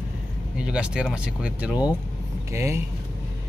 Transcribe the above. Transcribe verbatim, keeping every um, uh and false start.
Ini juga setir masih kulit jeruk. Oke.